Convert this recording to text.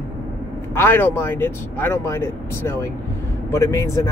I don't mind it. I don't mind it snowing, but it means that